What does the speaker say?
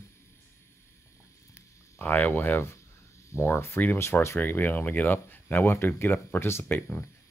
I will have more freedom as far as being able to get up. Now we'll have to get up and participate in.